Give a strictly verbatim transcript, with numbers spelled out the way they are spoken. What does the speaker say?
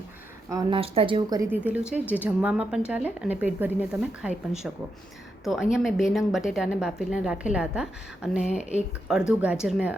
નાસ્તા જેવું કરી દીધેલું છે, જે જમવામાં પણ ચાલે અને પેટ ભરીને તમે ખાઈ પણ શકો. તો અહીંયા મેં બે નંગ બટેટાને બાફીને રાખેલા હતા અને એક અડધું ગાજર મેં.